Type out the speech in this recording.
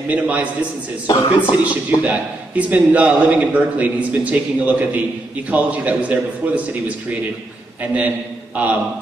Minimize distances. So a good city should do that. He's been living in Berkeley, and he's been taking a look at the ecology that was there before the city was created, and then